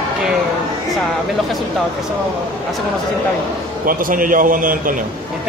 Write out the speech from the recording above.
Que, o sea, ver los resultados, que eso hace que uno se sienta bien. ¿Cuántos años llevas jugando en el torneo? Este